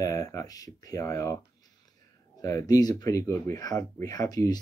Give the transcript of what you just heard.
There, that's your PIR. So these are pretty good. We have used